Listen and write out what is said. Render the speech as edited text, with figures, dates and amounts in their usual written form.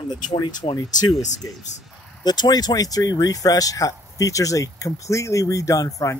From the 2022 Escapes. The 2023 refresh features a completely redone front.